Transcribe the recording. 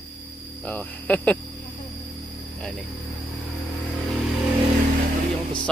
Oh. Nah, ini. Beli yang besar.